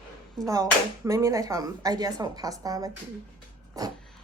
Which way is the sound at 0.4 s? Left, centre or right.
Centre.